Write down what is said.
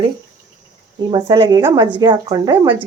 ಈ ಮಸಾಲೆಗೆ ಈಗ ಮಜ್ಜಿಗೆ ಹಾಕ್ಕೊಂಡ್ರೆ ಮಜ್ಜಿಗೆ.